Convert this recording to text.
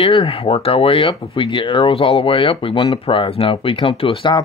Here, work our way up. If we get arrows all the way up, we win the prize. Now, if we come to a stop